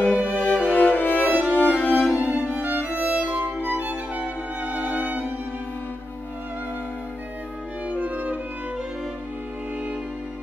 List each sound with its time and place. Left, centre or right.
0.1 s music: right
0.4 s music: left
2.0 s music: right
7.9 s music: right